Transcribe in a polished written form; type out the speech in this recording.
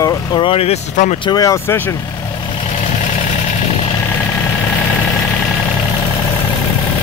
Alrighty, this is from a 2-hour session.